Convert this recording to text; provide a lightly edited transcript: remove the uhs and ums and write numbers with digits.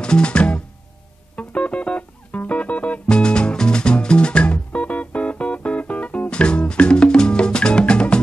(no speech)